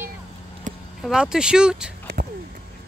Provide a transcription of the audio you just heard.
About to shoot.